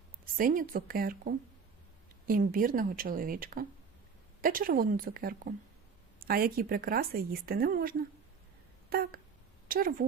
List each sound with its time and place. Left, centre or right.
0.3 s a woman's voice: right
8.9 s a sound: right
9.6 s a woman's voice: right